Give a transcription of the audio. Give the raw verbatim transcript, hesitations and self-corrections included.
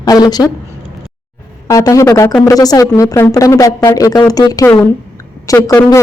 आलं लक्षात? आता हे बघा, कमरेच्या साईडने फ्रंट पार्ट आणि बॅक पार्ट एकावरती एक ठेवून चेक करून घ्यायचं.